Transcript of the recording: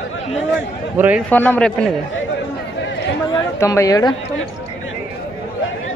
Bro, phone number చెప్పింది 97.